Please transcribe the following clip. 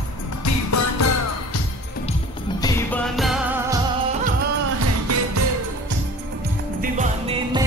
दीवाना दीवाना है ये दिल दीवाने।